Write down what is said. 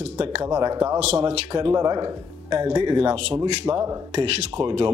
Sırtta kalarak daha sonra çıkarılarak elde edilen sonuçla teşhis koyduğumuz.